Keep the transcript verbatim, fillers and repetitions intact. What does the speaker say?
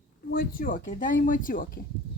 Моцьоки, дай моцьоки.